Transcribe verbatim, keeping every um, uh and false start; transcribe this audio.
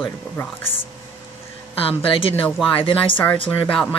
rocks. Um, but I didn't know why. Then I started to learn about my.